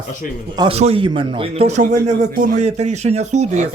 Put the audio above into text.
А що іменно? А що іменно? Ви не То, що ви не можете виконуєте рішення суду,